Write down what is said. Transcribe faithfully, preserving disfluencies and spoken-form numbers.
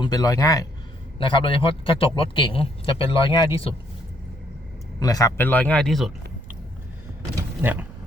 เป็นรอยง่าย นะครับโดยเฉพาะกระจกรถเก๋งจะเป็นรอยง่ายที่สุด นะครับ เป็นรอยง่ายที่สุด เนี่ย